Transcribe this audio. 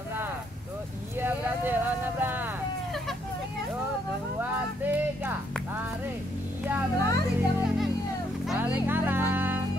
Tuh, iya berhasil, Nabra. Tuh, 2, 3, lari. Iya berhasil. Balik arah.